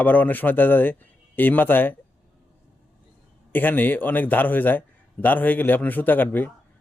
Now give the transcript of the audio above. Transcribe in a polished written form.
আবার অনেক সময় দেখা যায় এই মাথায় এখানে অনেক ধার হয়ে যায়, ধার হয়ে গেলে আপনার সুতা কাটবে।